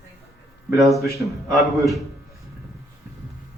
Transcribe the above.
Biraz düştüm. Abi buyur.